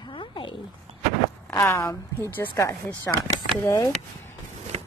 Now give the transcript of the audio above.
Hi. He just got his shots today.